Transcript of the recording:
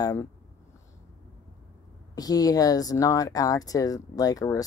He has not acted like a